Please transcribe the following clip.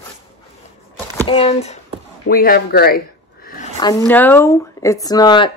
And we have gray. I know it's not